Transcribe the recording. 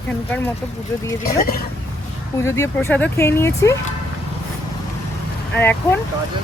এখানকার মতো পুজো দিয়ে দিল, পুজো দিয়ে প্রসাদও খেয়ে নিয়েছি। আর এখন